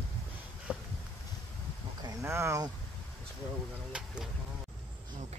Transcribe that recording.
Okay, now is where we're gonna look for it. Okay.